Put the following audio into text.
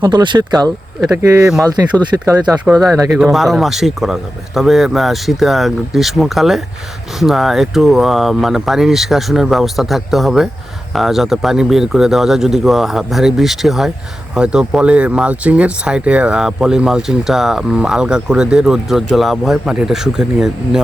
এখন তো শীতকাল, এটা কি মালচিং শুধু শীতকালে চাষ করা যায় নাকি গরমকালে? 12 মাসেই করা যাবে। তবে গ্রীষ্মকালে একটু মানে পানি নিষ্কাশনের ব্যবস্থা থাকতে হবে, যাতে পানি বের করে দেওয়া যায়। যদি ভারী বৃষ্টি হয়, হয়তো পলি মালচিংয়ের সাইডে পলি মালচিংটা আলগা করে দিয়ে রৌদ্র লাভ হয়, মাটিটা শুকে নিয়ে নেওয়া।